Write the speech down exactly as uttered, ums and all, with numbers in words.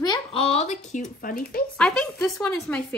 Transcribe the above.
We have all the cute, funny faces. I think this one is my favorite.